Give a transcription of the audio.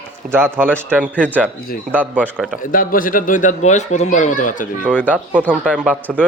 জাত Holstein Friesian. জি। দাঁত বয়স কয়টা? দাঁত বয়স এটা দুই দাঁত বয়স, প্রথমবারের মতো বাচ্চা দিবি। দুই দাঁত, প্রথম টাইম বাচ্চা দেবে।